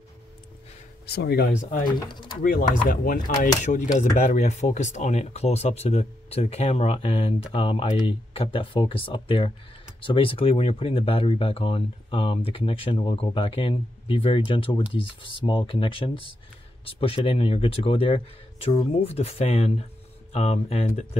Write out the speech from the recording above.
Sorry guys, I realized that when I showed you guys the battery, I focused on it close up to the camera, and I kept that focus up there. So basically, when you're putting the battery back on, the connection will go back in. Be very gentle with these small connections. Just push it in and you're good to go there. To remove the fan and the